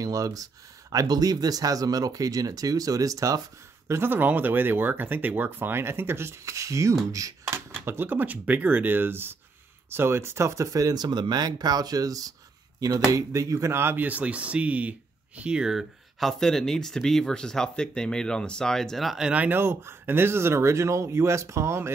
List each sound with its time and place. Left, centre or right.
0.0 s speech: right
3.8 s speech: right
6.4 s speech: right
7.4 s speech: right
14.0 s speech: right; by 19.2 s centre
19.2 s speech: right
19.6 s speech: right